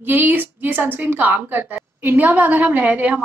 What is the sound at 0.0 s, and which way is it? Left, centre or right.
A woman's voice, right.